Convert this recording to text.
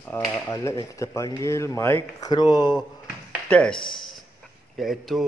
Alat yang kita panggil micro test, iaitu.